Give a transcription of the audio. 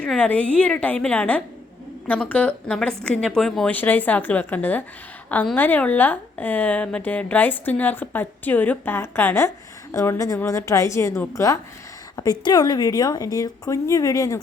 അറിയാം, ഈ ഒരു ടൈമിലാണ് നമുക്ക് നമ്മുടെ സ്കിൻ എപ്പോഴും മോയ്സ്ചറൈസ് ആക്കി വെക്കേണ്ടത്. അങ്ങനെയുള്ള മറ്റേ ഡ്രൈ സ്കിന്നുകാർക്ക് പറ്റിയൊരു പാക്കാണ്. അതുകൊണ്ട് നിങ്ങളൊന്ന് ട്രൈ ചെയ്ത് നോക്കുക. അപ്പോൾ ഇത്രയേ ഉള്ളൂ വീഡിയോ. എന്റെ ഈ കുഞ്ഞു വീഡിയോ നിങ്ങൾക്ക്.